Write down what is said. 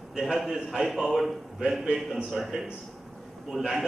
They have these high-powered, well-paid consultants who land